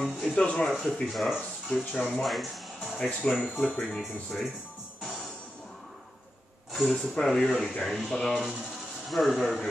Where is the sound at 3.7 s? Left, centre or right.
Centre.